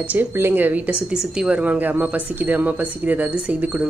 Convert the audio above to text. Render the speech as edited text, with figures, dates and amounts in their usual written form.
பிள்ளைங்க வீட்டை சுற்றி சுற்றி வருவாங்க, அம்மா பசிக்குது அம்மா பசிக்குது ஏதாவது செய்து கொடுங்க.